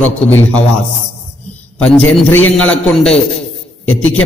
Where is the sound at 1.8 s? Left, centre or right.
Centre.